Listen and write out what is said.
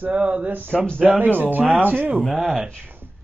So this comes down to the last match.